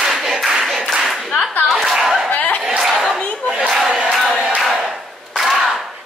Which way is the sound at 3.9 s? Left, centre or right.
Right.